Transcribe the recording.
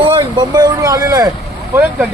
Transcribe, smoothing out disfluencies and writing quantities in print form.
मुंबईवरून आलेला आहे परत.